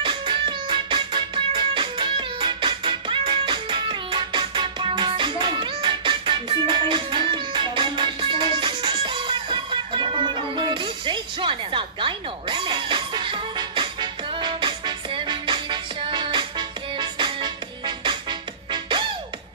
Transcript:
Sige na. Busy na kayo dyan. Para ma-exercise. Ano pa mag-away? DJ Jonel Sagaino Remix.